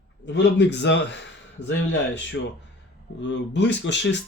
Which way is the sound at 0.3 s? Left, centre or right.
Left.